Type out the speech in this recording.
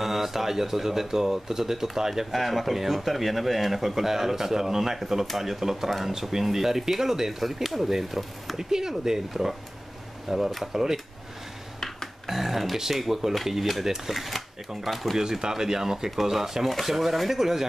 Taglia, ti ho già detto taglia. Ma col cutter viene bene, col coltello so. Non è che te lo taglio, te lo trancio, quindi. Ripiegalo dentro, ripiegalo dentro, ripiegalo dentro. Allora attaccalo lì. Che segue quello che gli viene detto. E con gran curiosità vediamo che cosa. Siamo veramente curiosi.